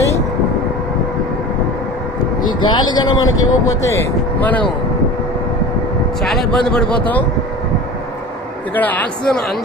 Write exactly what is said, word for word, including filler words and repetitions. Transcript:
ఈ గాలి కనుక మనకి ఇవ్వకపోతే మనం చాలా ఇబ్బంది పడిపోతాం. ఇక్కడ ఆక్సిజన్.